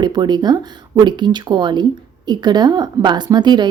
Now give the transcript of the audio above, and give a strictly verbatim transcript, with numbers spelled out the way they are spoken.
పొడి పొడిగా ఉడికించుకోవాలి. ఇక్కడ బాస్మతి రైస్.